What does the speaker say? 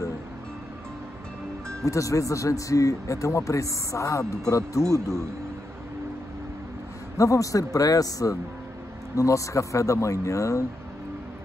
Muitas vezes a gente é tão apressado para tudo. Não vamos ter pressa no nosso café da manhã.